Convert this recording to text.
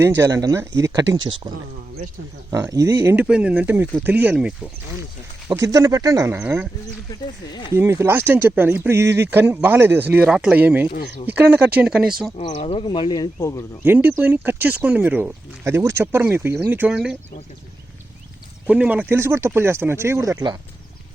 ఏం చేయాలంటే ఇది కటింగ్ చేసుకోండి. వేస్ట్ అంతా. ఇది ఎండిపోయింది ఏంటంటే మీకు తెలియాలి మీకు. అవును సార్. ఒక ఇద్దరిని పెట్టండి అన్న. ఇది పెట్టేసి. ఇది మీకు లాస్ట్ టైం చెప్పాను. ఇప్పుడు ఇది బాగాలేదు అసలు, ఇది రాట్లా ఏమి. ఇక్కడైనా కట్ చేయండి కనీసం. అదొక మళ్ళీ వెనక్కి పోకూడదు. ఎండిపోయిన కట్ చేసుకోండి మీరు. అది ఎవరు చెప్పరు మీకు. ఇవన్నీ చూడండి. Okay sir. కొన్ని మనకు తెలిసి కూడా తప్పులు చేస్తున్నాం, చేయకూడదు అట్లా.